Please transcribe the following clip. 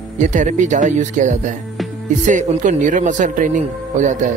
ये थेरेपी ज़्यादा यूज़ किया जाता है। इससे उनको न्यूरोमसल ट्रेनिंग हो जाता है।